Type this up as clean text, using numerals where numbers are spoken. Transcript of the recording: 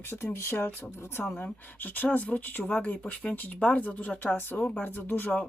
Przy tym wisielcu odwróconym, że trzeba zwrócić uwagę i poświęcić bardzo dużo czasu, bardzo dużo